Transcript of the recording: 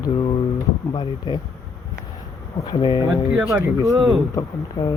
বাড়িতে। ওখানে ছিল কিছুদিন। তখনকার।